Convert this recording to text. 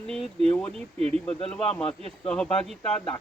દેવોની પેઢી બદલવામાં જે સહભાગિતા.